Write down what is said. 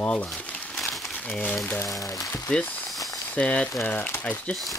And this set, I just